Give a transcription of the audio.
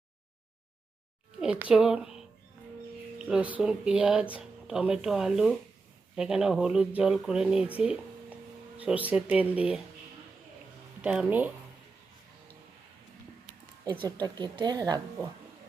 এঁচোড়, রসুন, পেঁয়াজ, টমেটো, আলু, এখানে হলুদ জল করে নিয়েছি সর্ষে তেল দিয়ে। এটা আমি এঁচোড়টা কেটে রাখবো।